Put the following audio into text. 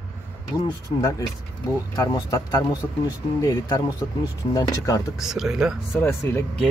Bunun üstünden bu termostat, termostatın üstündeydi. Termostatın üstünden çıkardık. Sırayla. Sırasıyla.